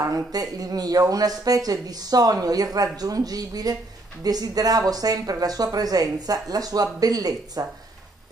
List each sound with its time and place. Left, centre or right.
0.1 s speech: right